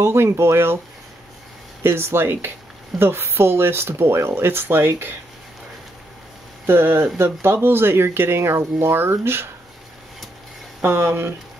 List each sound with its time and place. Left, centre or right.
0.0 s speech: right
1.8 s speech: right
6.6 s speech: right
10.8 s speech: right